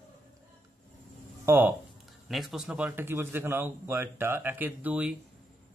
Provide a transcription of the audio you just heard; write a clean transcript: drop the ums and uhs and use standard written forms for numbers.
অ। Next প্রশ্ন পরেরটা কি বলছে দেখে নাও, কয়েকটা 1-এর 2।